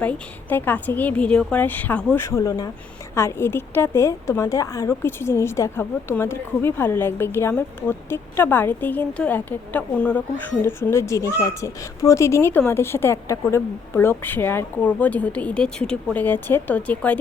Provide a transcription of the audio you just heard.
পাই, তাই কাছে গিয়ে ভিডিও করার সাহস হলো না। আর এদিকটাতে তোমাদের আরও কিছু জিনিস দেখাবো, তোমাদের খুবই ভালো লাগবে। গ্রামের প্রত্যেকটা বাড়িতেই কিন্তু এক একটা অন্যরকম সুন্দর সুন্দর জিনিস আছে। প্রতিদিনই তোমাদের সাথে একটা করে ব্লগ শেয়ার করব, যেহেতু ঈদের ছুটি পড়ে গেছে, তো যে কয়দিন।